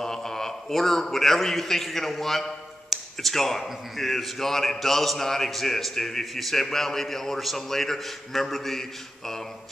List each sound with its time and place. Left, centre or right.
0.0 s a man's voice: centre